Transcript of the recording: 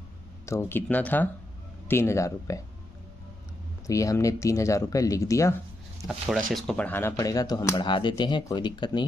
तो कितना था, 3000 रुपये। तो ये हमने 3000 रुपये लिख दिया। अब थोड़ा सा इसको बढ़ाना पड़ेगा तो हम बढ़ा देते हैं, कोई दिक्कत नहीं।